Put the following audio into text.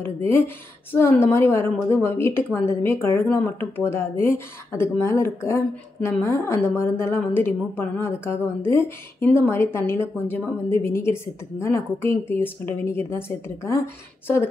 வருது. ஸோ அந்த மாதிரி வரும்போது வீட்டுக்கு வந்ததுமே கழுகுனா மட்டும் போதாது, அதுக்கு மேலே இருக்க நம்ம அந்த மருந்தெல்லாம் வந்து ரிமூவ் பண்ணணும். அதுக்காக வந்து இந்த மாதிரி தண்ணியில் கொஞ்சமாக வந்து வினிகர் சேர்த்துக்குங்க. நான் குக்கிங்க்கு யூஸ் பண்ணுற வினிகர் தான் சேர்த்துருக்கேன். ஸோ அது.